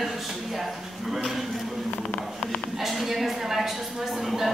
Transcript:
Viršuje. Aišku, niekas nevaikščios nosim.